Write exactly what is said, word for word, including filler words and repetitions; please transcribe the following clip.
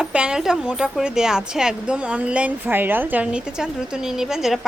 প্যানেলটা মোটা করে দেওয়া আছে, একদম অনলাইন ভাইরাল। যারা নিতে চান দ্রুত নিয়ে নেবেন। যারা।